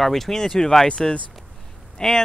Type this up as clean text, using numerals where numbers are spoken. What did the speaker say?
Are between the two devices, and